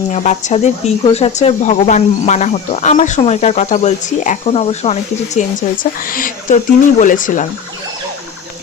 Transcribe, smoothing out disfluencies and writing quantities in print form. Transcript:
বাচ্চাদের পি ঘোষ আছে ভগবান মানা হতো। আমার সময়কার কথা বলছি, এখন অবশ্য অনেক কিছু চেঞ্জ হয়েছে। তো তিনি বলেছিলেন।